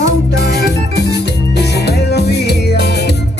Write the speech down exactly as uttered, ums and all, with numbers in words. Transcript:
Y su melodía.